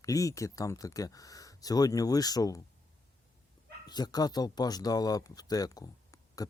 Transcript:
Ліки там таке. Сьогодні вийшов, яка толпа ждала аптеку.